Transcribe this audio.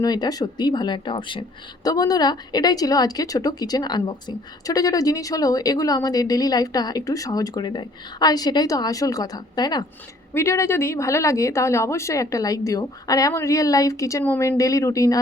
এটা সত্যিই ভালো একটা অপশন। তো বন্ধুরা, এটাই ছিল আজকে ছোট কিচেন আনবক্সিং। ছোটো ছোটো জিনিস হলেও এগুলো আমাদের ডেলি লাইফটা একটু সহজ করে দেয়, আর সেটাই তো আসল কথা, তাই না? ভিডিওটা যদি ভালো লাগে তাহলে অবশ্যই একটা লাইক দিও, আর এমন real life kitchen moment, daily routine।